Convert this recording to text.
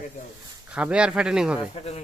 খাবে আর ফ্যাটেনিং হবে।